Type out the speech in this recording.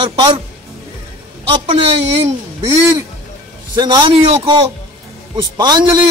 पर अपने इन वीर सेनानियों को पुष्पांजलि।